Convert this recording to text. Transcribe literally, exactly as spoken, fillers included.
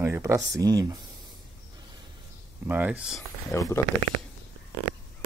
Ranger pra cima. Mas é o Duratec.